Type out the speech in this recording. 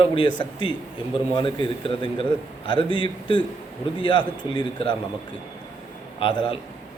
கூடிய சக்தி எம்பெருமானுக்கு இருக்கிறதுங்கிறத அறுதியிட்டு உறுதியாக சொல்லியிருக்கிறார் நமக்கு. ஆதலால்.